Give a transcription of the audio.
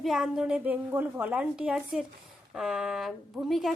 আন্দোলনে বেঙ্গল ভলান্টিয়ার্সের ভূমিকা।